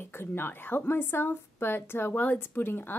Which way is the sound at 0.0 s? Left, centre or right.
Left.